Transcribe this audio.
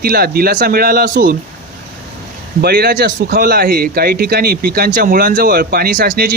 शेतीला दिलासा मिळाला असून बळीराजा सुखावला आहे. काही ठिकाणी पिकांच्या मुळांजवळ पाणी साचण्याची.